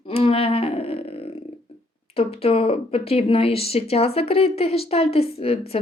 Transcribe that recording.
Тобто потрібно і зшиття закрити гештальти, це.